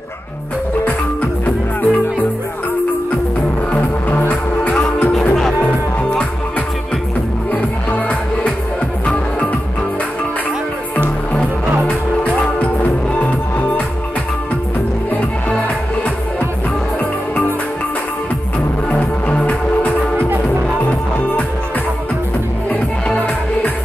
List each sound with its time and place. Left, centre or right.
1.4 s music: left
4.3 s music: left
7.5 s music: left
11.9 s music: centre
15.0 s music: left
18.9 s music: centre
23.0 s music: left